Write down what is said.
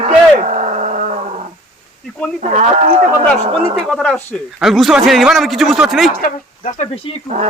কে? তুই কোন দিক থেকে কথাটা আসছে? কোন দিক থেকে কথাটা আসছে? আমি বুঝতে পারছি না নিবান, আমি কিছু বুঝতে পারছি না। গাছটা বেশি একটু।